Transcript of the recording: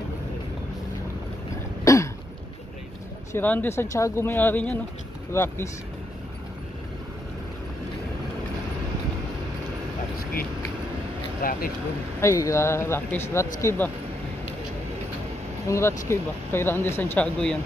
Si Randy Santiago may-ari niya, no? Rockies. Ratski. Rakis dun. Ay, Rockies. Ratski ba? Yung Ratski ba? Kay Randy Santiago yan.